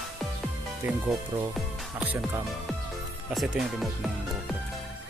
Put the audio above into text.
Ito yung GoPro Action Cam. Kasi ito yung remote ng GoPro.